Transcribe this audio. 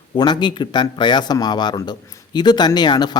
ഉണങ്ങിക്കിട്ടാൻ പ്രയാസമാവാറുണ്ട്. ഇത് തന്നെയാണ്.